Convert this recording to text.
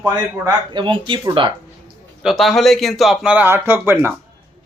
কোম্পানির প্রোডাক্ট এবং কি প্রোডাক্ট, তো তাহলে কিন্তু আপনারা আর ঠকবেন না।